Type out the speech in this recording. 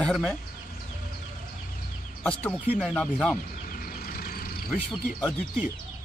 शहर में अष्टमुखी नयनाभिराम विश्व की अद्वितीय